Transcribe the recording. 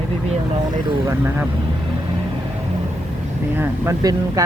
ให้พี่ๆน้องๆได้ดูกันนะครับ นี่ฮะมันเป็นการ